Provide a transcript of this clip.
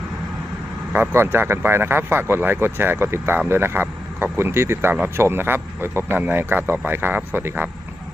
ครับก่อนจากกันไปนะครับ ฝากกดไลค์กดแชร์กดติดตามด้วยนะครับ ขอบคุณที่ติดตามรับชมนะครับ ไว้พบกันในโอกาสต่อไปครับ สวัสดีครับ